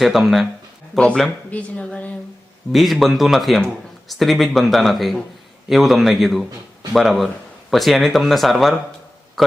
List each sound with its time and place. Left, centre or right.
0.0 s speech: centre
0.9 s speech: centre
2.7 s speech: centre